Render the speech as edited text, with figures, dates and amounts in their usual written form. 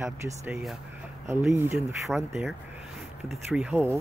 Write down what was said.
Have just a lead in the front there for the three holes.